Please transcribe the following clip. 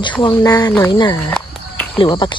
ช่วงหน้าน้อยหนา หรือว่าบัก